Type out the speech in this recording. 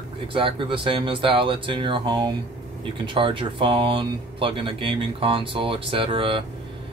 Exactly the same as the outlets in your home. You can charge your phone, plug in a gaming console, etc.